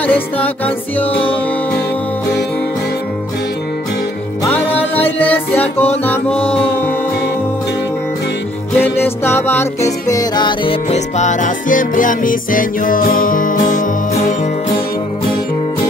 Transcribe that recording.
Esta canción para la iglesia con amor, y en esta barca esperaré pues para siempre a mi Señor.